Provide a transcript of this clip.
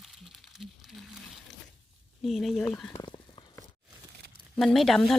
นี่ได้เยอะอยู่ค่ะ มันไม่ดำเท่า